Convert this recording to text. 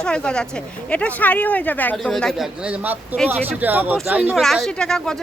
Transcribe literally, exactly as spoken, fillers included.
ছয় গজ আছে। এটা শাড়ি হয়ে যাবে একদম। দেখেন। এই যে মাত্র এই যে এটা কত সুন্দর, আশি টাকা গজ।